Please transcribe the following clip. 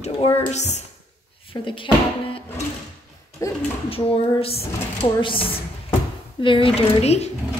Doors for the cabinet. Drawers, of course, very dirty.